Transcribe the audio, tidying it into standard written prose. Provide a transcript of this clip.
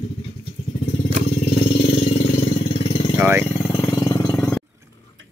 Rồi.